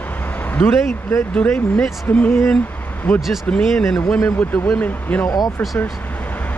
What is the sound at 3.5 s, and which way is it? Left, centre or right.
Speech, centre.